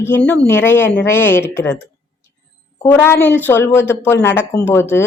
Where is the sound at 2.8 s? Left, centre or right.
Centre.